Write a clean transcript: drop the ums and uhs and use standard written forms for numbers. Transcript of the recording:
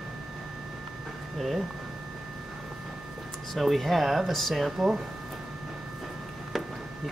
Okay. So we have a sample. You